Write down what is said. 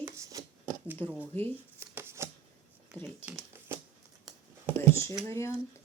Другий, третій. Перший варіант.